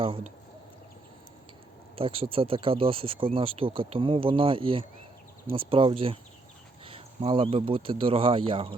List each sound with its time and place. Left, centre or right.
2.0 s speech: right